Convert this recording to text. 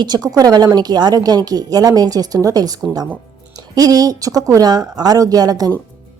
ఈ చుక్కకూర వల్ల మనకి ఆరోగ్యానికి ఎలా మేలు చేస్తుందో తెలుసుకుందాము. ఇది చుక్కకూర ఆరోగ్యాల గని.